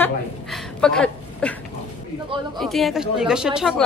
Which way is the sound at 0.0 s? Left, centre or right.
Centre.